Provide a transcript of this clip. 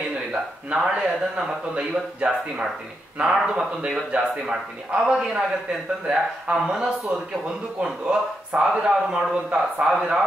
ಏನು ಇಲ್ಲ, ನಾಳೆ ಅದನ್ನ ಮತ್ತೊಂದು 50 ಜಾಸ್ತಿ ಮಾಡ್ತೀನಿ, ನಾಡ್ದು ಮತ್ತೊಂದು 50 ಜಾಸ್ತಿ ಮಾಡ್ತೀನಿ. ಆವಾಗ ಏನಾಗತ್ತೆ ಅಂತಂದ್ರೆ ಆ ಮನಸ್ಸು ಅದಕ್ಕೆ ಹೊಂದಿಕೊಂಡು ಸಾವಿರಾರು ಮಾಡುವಂತ ಸಾವಿರಾರು.